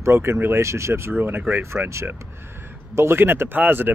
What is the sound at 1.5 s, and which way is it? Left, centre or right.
Speech, right.